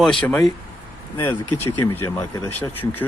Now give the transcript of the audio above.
O aşamayı ne yazık ki çekemeyeceğim arkadaşlar. Çünkü